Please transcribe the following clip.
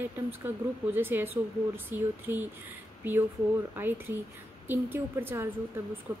Atoms का group हो, जैसे SO4, CO3, PO4, I3, इनके ऊपर चार्ज हो तब उसको।